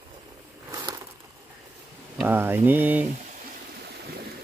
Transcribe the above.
Wah, ini.